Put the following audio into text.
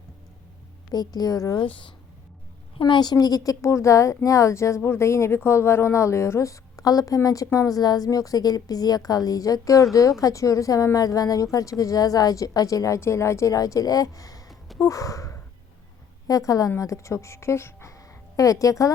Bekliyoruz. Hemen şimdi gittik, burada ne alacağız? Burada yine bir kol var, onu alıyoruz. Alıp hemen çıkmamız lazım, yoksa gelip bizi yakalayacak. Gördü, kaçıyoruz. Hemen merdivenden yukarı çıkacağız. Acele acele acele acele. Yakalanmadık çok şükür. Evet, yakalan.